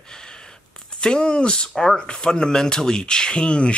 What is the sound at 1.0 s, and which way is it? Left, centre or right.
Speech, left.